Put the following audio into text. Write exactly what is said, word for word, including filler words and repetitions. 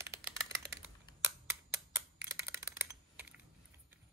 (no speech)